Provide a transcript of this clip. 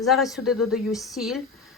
Зараз сюди додаю сіль.